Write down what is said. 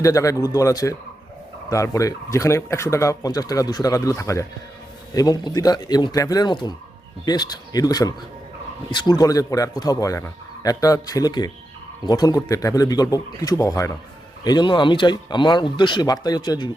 জায়গায় গুরুদ্বার আছে, তারপরে যেখানে 100 টাকা, 50 টাকা, 200 টাকা দিলে থাকা যায়। এবং প্রতিটা এবং ট্র্যাভেলের মতন best education school কলেজের পরে আর কোথাও পাওয়া যায় না। একটা ছেলেকে গঠন করতে ট্র্যাভেলের বিকল্প কিছু পাওয়া হয় না। এই জন্য আমি চাই, আমার উদ্দেশ্যে বার্তাই হচ্ছে।